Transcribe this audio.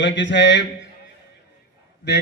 Solanki Saheb.